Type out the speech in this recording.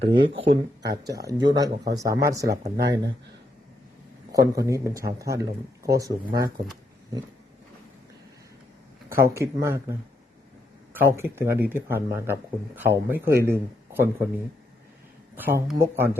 หรือคุณอาจจะอายุน้อยกว่าเขาสามารถสลับกันได้นะ คนคนนี้เป็นชาวธาตุลมก็สูงมากคนนี้ เขาคิดมากนะ เขาคิดถึงอดีตที่ผ่านมากับคุณ เขาไม่เคยลืมคนคนนี้ เขา move on.